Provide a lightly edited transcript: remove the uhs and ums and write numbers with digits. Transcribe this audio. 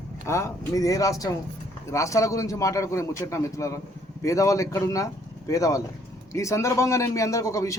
మీది ఏ రాష్ట్రం? రాష్ట్రాల గురించి మాట్లాడుకునే ముచ్చట మిత్రులారా, పేదవాళ్ళు ఎక్కడున్నా పేదవాళ్ళు. ఈ సందర్భంగా నేను మీ అందరికి ఒక విషయం.